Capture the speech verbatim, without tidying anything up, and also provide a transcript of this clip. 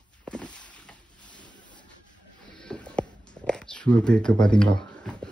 Shoe எப்படி இருக்குது பார்த்தீங்களா?